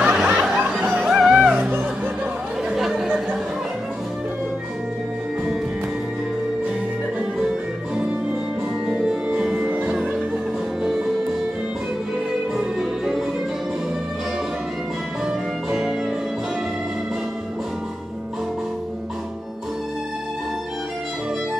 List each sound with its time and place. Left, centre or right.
0.1 s music: centre
1.5 s music: right
2.7 s chatter: centre
7.9 s music: centre
12.5 s music: centre
15.2 s music: centre